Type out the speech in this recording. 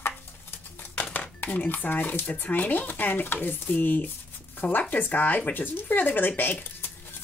And inside is the tiny and is the collector's guide, which is really, really big.